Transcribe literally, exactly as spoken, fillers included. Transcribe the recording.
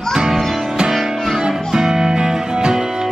(no speech)